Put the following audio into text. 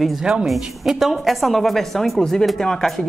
Vídeos realmente. Então, essa nova versão, inclusive, ele tem uma caixa de